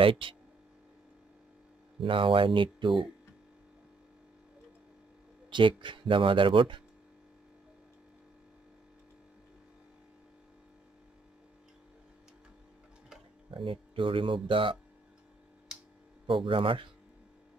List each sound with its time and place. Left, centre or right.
0.0 s speech: right
2.0 s speech: right
5.5 s speech: right
13.5 s speech: right
16.3 s speech: right